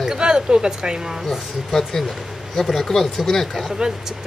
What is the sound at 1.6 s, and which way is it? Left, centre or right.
Speech, centre.